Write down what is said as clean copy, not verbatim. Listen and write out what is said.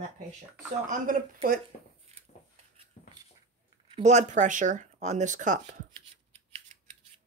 That patient. So I'm going to put blood pressure on this cup.